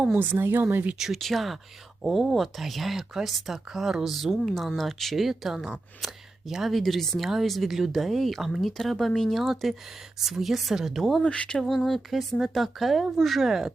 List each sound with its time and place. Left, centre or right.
0.1 s speech: right
0.9 s speech: centre
11.2 s speech: centre
11.6 s speech: centre